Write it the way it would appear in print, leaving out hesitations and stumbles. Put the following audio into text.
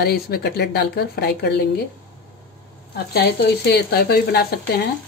इसमें कटलेट डालकर फ्राई कर लेंगे। आप चाहे तो इसे तवे पर भी बना सकते हैं।